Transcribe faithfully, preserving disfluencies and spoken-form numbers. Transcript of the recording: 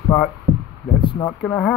But that's not gonna happen.